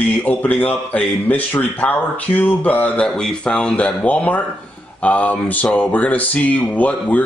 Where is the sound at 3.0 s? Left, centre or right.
Centre.